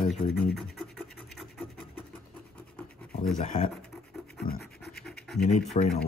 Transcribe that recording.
We need, oh, there's a hat. You need three in a